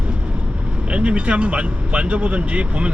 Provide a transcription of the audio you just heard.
엔진 밑에 한번 만져보든지 보면.